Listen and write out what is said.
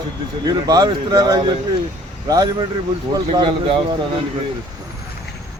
మీరు భావిస్తున్నారని చెప్పి Rajahmundry municipal corporation వారిని ప్రశ్నిస్తున్నారు.